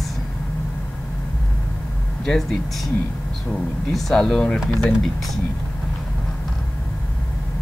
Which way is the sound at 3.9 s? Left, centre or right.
Centre.